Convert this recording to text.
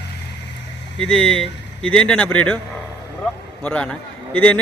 ఇదేంటన్నా breed? ముర్రానా? ఇది ఎన్ని?